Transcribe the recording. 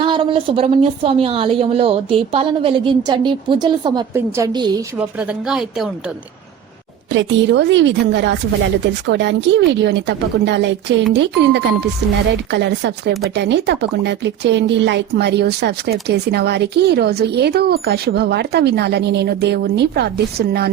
అగ్రహారంలో సుబ్రహ్మణ్య స్వామి ఆలయంలో దీపాలను వెలిగించండి, పూజలు సమర్పించండి, శుభప్రదంగా అయితే ఉంటుంది. ప్రతిరోజు ఈ విధంగా రాశి ఫలాలు తెలుసుకోవడానికి వీడియోని తప్పకుండా లైక్ చేయండి. క్రింద కనిపిస్తున్న red colour subscribe button ని తప్పకుండా క్లిక్ చేయండి. లైక్ మరియు సబ్స్క్రైబ్ చేసిన వారికి ఈ రోజు ఏదో ఒక శుభవార్త వినాలని నేను దేవుణ్ణి ప్రార్థిస్తున్నాను.